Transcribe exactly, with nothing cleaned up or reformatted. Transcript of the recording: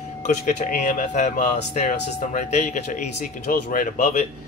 Of course, you got your A M F M uh, stereo system right there. You got your A C controls right above it.